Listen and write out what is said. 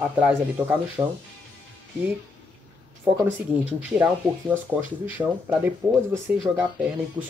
Atrás ali, tocar no chão. E foca no seguinte, em tirar um pouquinho as costas do chão, para depois você jogar a perna e impulsionar.